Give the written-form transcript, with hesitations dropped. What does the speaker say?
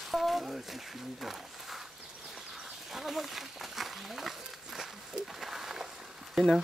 Ah, c'est fini là. Yun.